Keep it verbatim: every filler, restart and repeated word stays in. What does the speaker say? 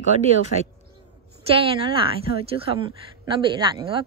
Có điều phải che nó lại thôi chứ không nó bị lạnh quá.